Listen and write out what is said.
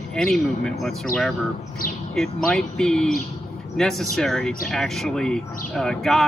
Any movement whatsoever, it might be necessary to actually guide.